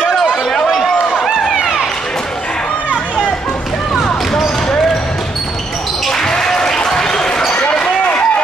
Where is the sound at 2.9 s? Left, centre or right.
Left.